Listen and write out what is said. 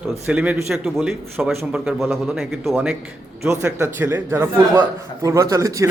তো সেলিমের বিষয়ে একটু বলি, সবাই সম্পর্কে আর বলা হলো না, কিন্তু অনেক জোস একটা ছেলে। যারা পূর্বাচলে ছিল।